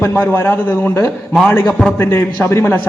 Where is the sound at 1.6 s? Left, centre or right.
Centre.